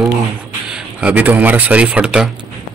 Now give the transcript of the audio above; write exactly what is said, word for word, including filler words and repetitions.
अभी तो हमारा सर ही फटता।